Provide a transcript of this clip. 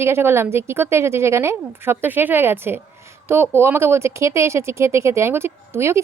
জিজ্ঞাসা করলাম যে কী করতে এসেছিস এখানে, সব তো শেষ হয়ে গেছে। তো ও আমাকে বলছে খেতে এসেছি, খেতে খেতে। আমি বলছি তুইও কি